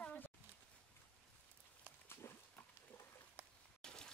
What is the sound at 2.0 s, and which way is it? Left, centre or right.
Pig, left.